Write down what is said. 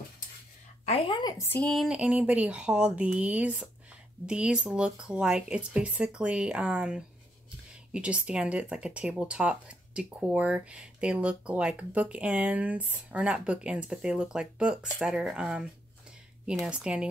I hadn't seen anybody haul these. These look like, it's basically, you just stand it like a tabletop decor. They look like bookends, or not bookends, but they look like books that are, you know, standing.